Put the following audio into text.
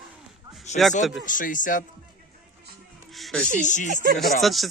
Як тобі? 666 грам.